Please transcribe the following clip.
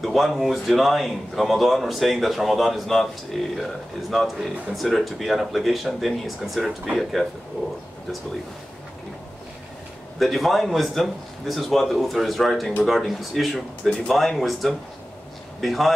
The one who is denying Ramadan or saying that Ramadan is not considered to be an obligation, then he is considered to be a kafir or a disbeliever. Okay. The divine wisdom, this is what the author is writing regarding this issue, the divine wisdom behind